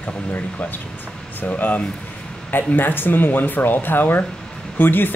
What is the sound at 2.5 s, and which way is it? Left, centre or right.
Speech, left.